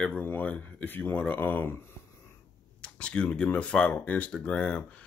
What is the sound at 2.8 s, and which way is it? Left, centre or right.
Speech, left.